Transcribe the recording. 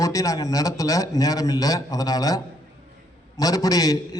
போட்டி நாங்கள் நடத்தல, நேரம் இல்லை. அதனால மறுபடி.